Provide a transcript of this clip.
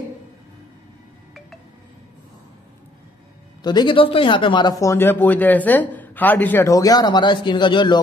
तो देखिए दोस्तों, यहाँ पे हमारा फोन जो है पूरी तरह से हार्ड रीसेट हो गया और हमारा स्क्रीन का जो है लॉक।